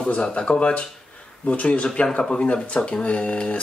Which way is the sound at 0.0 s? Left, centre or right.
Left.